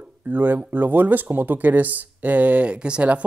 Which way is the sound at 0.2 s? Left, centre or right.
Right.